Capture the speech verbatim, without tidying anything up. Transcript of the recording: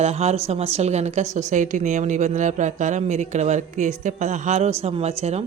పదహారు సంవత్సరాలు కనుక సొసైటీ నియమ నిబంధనల ప్రకారం మీరు ఇక్కడ వర్క్ చేస్తే పదహారో సంవత్సరం.